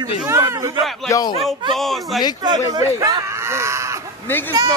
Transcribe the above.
You rap like Yo, 12 bars like Nick, wait. Niggas know.